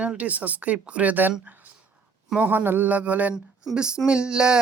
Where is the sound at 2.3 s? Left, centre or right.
Right.